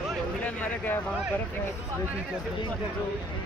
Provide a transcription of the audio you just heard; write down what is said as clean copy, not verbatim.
मिलन मर्ग है, वहाँ बर्फ़ है, स्कीइंग कर दो।